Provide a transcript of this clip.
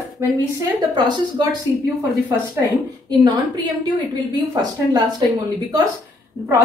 When we say the process got CPU for the first time, in non-preemptive it will be first and last time only, because the